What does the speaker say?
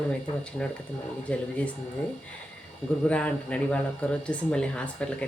అయితే మా చిన్నోడికైతే మళ్ళీ జలుబు చేసింది, గురుగురా అంటున్నాడు. ఇవాళ ఒక్కరోజు చూసి మళ్ళీ హాస్పిటల్కి.